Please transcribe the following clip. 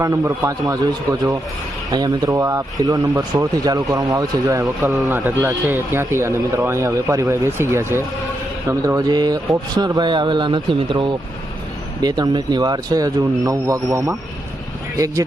Number 5માં જોઈ શકો છો. અહીંયા મિત્રો, આ પિલો નંબર 16થી ચાલુ કરવામાં આવે છે. જો અહીંયા વકલના ઢગલા છે ત્યાંથી. અને મિત્રો, અહીંયા વેપારીભાઈ બેસી ગયા છે. તો મિત્રો, હજી ઓપ્શનર ભાઈ આવેલા નથી. મિત્રો, 2-3 મિનિટની વાર છે હજુ 9 વાગવામાં. એક્ઝેક્ટ.